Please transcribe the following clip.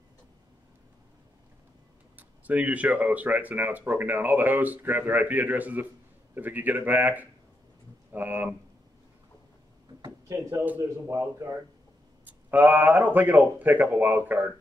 So you do show host, right? So now it's broken down all the hosts, grab their IP addresses if it could get it back. Can tell if there's a wild card? I don't think it'll pick up a wild card.